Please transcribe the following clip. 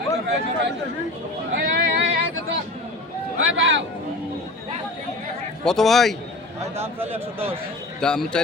কত ভাই? দাম চাইলে।